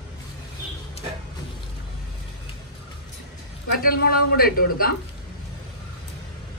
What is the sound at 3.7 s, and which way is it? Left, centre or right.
A man's voice, left.